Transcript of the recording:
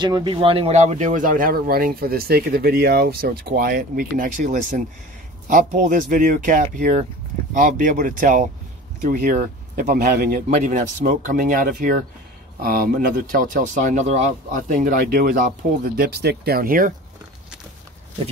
Engine would be running. What I would do is I would have it running for the sake of the video so it's quiet and we can actually listen. I'll pull this video cap here. I'll be able to tell through here if I'm having it. Might even have smoke coming out of here. Another telltale sign. Another thing that I do is I'll pull the dipstick down here. If